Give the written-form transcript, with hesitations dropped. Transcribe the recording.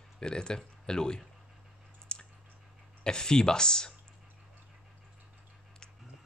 Vedete? È lui. È Feebas.